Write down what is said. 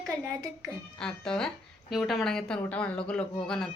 ಅದಕ್ಕೆ. ಆಗ್ತಾವ. ನೀವು ಊಟ ಮಾಡಂಗಿತ್ತ ಊಟ ಮಾಡಿ, ಲಗು ಲಗು ಹೋಗೋಣಂತ.